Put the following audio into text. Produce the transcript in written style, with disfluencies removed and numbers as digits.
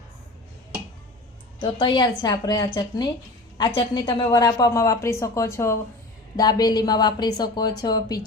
તો તૈયાર છે આપણે આ ચટણી. આ ચટણી તમે વડાપાવમાં વાપરી શકો છો, દાબેલીમાં વાપરી શકો છો.